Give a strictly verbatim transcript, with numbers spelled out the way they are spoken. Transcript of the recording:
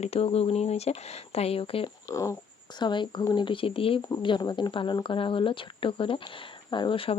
বাড়িতেও ঘুগনি হয়েছে, তাই ওকে সবাই ঘুগনি লুচি দিয়েই জন্মদিন পালন করা হলো ছোট্ট করে। আর ও সবাই।